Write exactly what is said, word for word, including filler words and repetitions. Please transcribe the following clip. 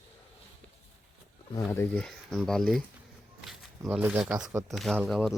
আর এই যে বালি, বালিতে কাজ করতেছে হালকা পাতলা।